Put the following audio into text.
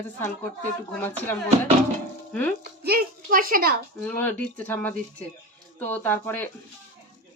স্নান করতে একটু ঘুমাচ্ছিলাম বলে। যে পয়সা দাও। দিচ্ছে, ঠাম্মা দিচ্ছে। তো তারপরে।